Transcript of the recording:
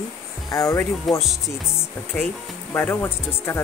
I already washed it, okay, but I don't want it to scatter.